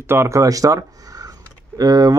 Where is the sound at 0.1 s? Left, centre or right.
Right.